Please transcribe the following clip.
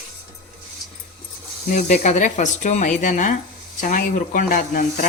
ನೀವು ಬೇಕಾದರೆ ಫಸ್ಟು ಮೈದಾನ ಚೆನ್ನಾಗಿ ಹುರ್ಕೊಂಡಾದ ನಂತರ.